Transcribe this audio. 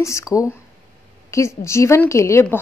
को कि जीवन के लिए।